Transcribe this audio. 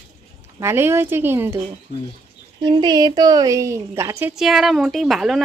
ভালোই হয়েছে কিন্তু। কিন্তু এ তো এই গাছের চেহারা মোটেই ভালো না।